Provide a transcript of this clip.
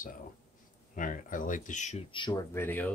So, all right, I like to shoot short videos.